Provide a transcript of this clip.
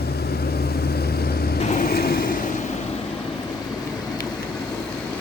(no speech)